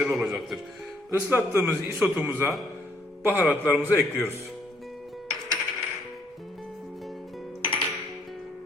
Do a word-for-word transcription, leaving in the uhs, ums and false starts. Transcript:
Olacaktır. Islattığımız isotumuza baharatlarımızı ekliyoruz.